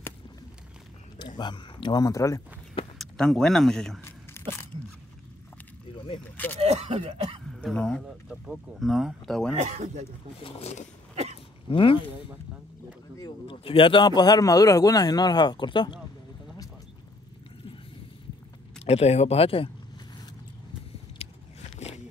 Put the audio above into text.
Vamos a entrarle. Están buenas, muchachos. Y lo mismo está. No, tampoco. No, está bueno. Ya te van a pasar maduras algunas y no las has cortado. No, ahorita no se pasa. Esta es va a pasar, che.